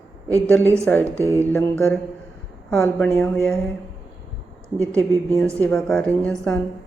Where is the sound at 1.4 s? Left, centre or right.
Centre.